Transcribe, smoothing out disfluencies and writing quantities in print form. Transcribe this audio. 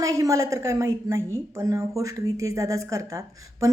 नाही मला तर काय माहीत नाही, पण होस्ट रितेश दादाच करतात. पण.